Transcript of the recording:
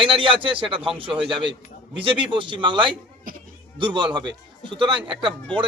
Refinery আছে সেটা ধ্বংস হয়ে যাবে, বিজেপি পশ্চিমবাংলায় দুর্বল হবে। সুতরাং একটা বড়।